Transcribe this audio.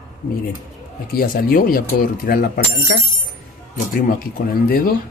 Miren, aquí ya salió, ya puedo retirar la palanca. Lo oprimo aquí con el dedo.